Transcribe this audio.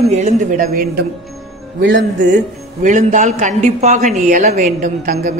எழுந்து விட வேண்டும். விழுந்தால் கண்டிப்பாக நீ எழ வேண்டும் தங்கமே.